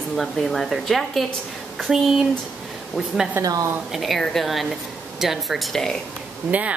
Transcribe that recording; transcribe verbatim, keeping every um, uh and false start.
Lovely leather jacket, cleaned with methanol and air gun, done for today. Now,